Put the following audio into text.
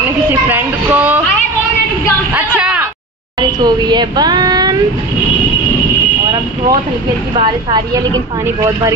किसी फ्रेंड को। अच्छा बारिश हो गई है बंद और अब बहुत हल्की हल्की बारिश आ रही है, लेकिन पानी बहुत भर।